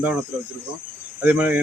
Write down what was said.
நந்தவனத்தில் வச்சுருக்கோம். அதே மாதிரி.